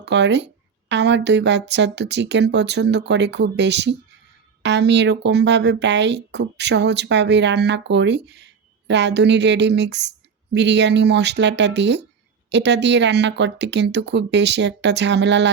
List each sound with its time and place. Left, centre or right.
0.0 s a woman's voice: right